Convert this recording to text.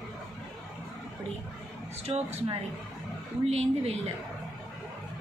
இப்படி ஸ்ட்ரோக்ஸ் மாதிரி உள்ளேந்து வெளில.